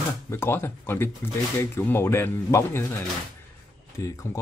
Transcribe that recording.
Mới có thôi. Còn cái kiểu màu đen bóng như thế này là thì không có.